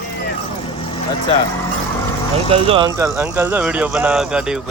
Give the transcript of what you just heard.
અચ્છા, અંકલ જો, uncle, uncle જો, વિડીયો બનાવવા ગાડી ઉપર.